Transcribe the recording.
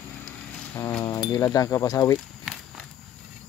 Ha, ini ladang kelapa sawit.